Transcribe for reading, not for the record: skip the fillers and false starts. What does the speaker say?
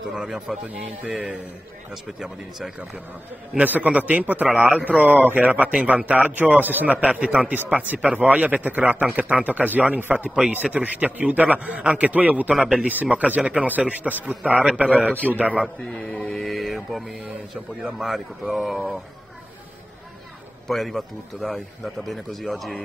Non abbiamo fatto niente e aspettiamo di iniziare il campionato. Nel secondo tempo, tra l'altro, che eravate in vantaggio, si sono aperti tanti spazi per voi, avete creato anche tante occasioni, infatti poi siete riusciti a chiuderla. Anche tu hai avuto una bellissima occasione che non sei riuscito a sfruttare per chiuderla. Infatti c'è un po' di rammarico, però poi arriva tutto, dai, è andata bene così oggi.